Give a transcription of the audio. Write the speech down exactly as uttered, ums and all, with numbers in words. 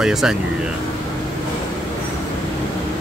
也鳝鱼啊。